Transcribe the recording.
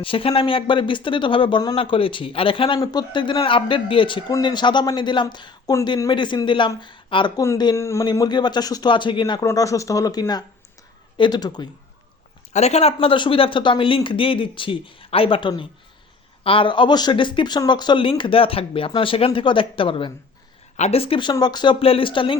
সেখানে আমি একবারে বিস্তারিতভাবে বর্ণনা করেছি। আর এখানে আমি প্রত্যেক দিনের আপডেট দিয়েছি, কোন দিন সাদা পানি দিলাম, কোন দিন মেডিসিন দিলাম, আর কোন দিন মানে মুরগির বাচ্চা সুস্থ আছে কি না, কোনোটা অসুস্থ হলো কি না, এতটুকুই। আর এখানে আপনাদের সুবিধার্থে তো আমি লিঙ্ক দিয়েই দিচ্ছি আই বাটনে, আর অবশ্যই ডিসক্রিপশন বক্সের লিঙ্ক দেওয়া থাকবে, আপনারা সেখান থেকেও দেখতে পারবেন। আর ডিসক্রিপশন বক্সেও প্লে লিস্টটার লিঙ্ক।